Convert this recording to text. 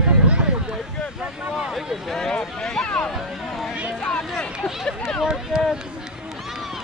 Work.